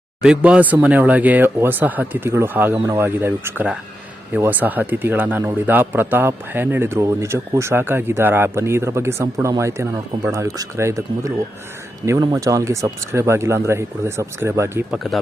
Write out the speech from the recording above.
Big boss ಮನೆಯೊಳಗೆ ಹೊಸ ಅತಿಥಿಗಳು ಆಗಮನವಾಗಿದೆ ವೀಕ್ಷಕರ. ಈ ಹೊಸ ಅತಿಥಿಗಳನ್ನು ನೋಡಿದ ಪ್ರತಾಪ್ ಏನ್ ಹೇಳಿದ್ರು? ನಿಜಕ್ಕೂ ಶಾಕ್ ಆಗಿದ್ದಾರಾ? ಬನ್ನಿ, ಇದರ ಬಗ್ಗೆ ಸಂಪೂರ್ಣ ಮಾಹಿತಿಯನ್ನು ನೋಡ್ಕೊಂಬರೋಣ ವೀಕ್ಷಕರೇ. ಇದಕ್ಕೆ ಮೊದಲು ನೀವು ನಮ್ಮ ಚಾನಲ್ಗೆ ಸಬ್ಸ್ಕ್ರೈಬ್ ಆಗಿಲ್ಲ ಅಂದರೆ ಈ ಕೂಡಲೇ ಸಬ್ಸ್ಕ್ರೈಬ್ ಆಗಿ ಪಕ್ಕದ.